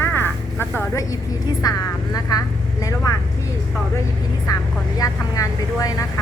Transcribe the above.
มาต่อด้วย EP ที่ 3 นะคะ ในระหว่างที่ต่อด้วย EP ที่ 3 ขออนุญาตทำงานไปด้วยนะคะ